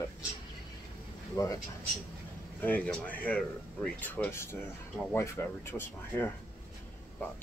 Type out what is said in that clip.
But I ain't got my hair retwisted. My wife got retwist my hair about